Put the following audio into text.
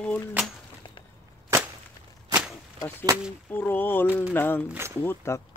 Kasing purol ng utak.